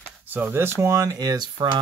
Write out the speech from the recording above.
So this one is from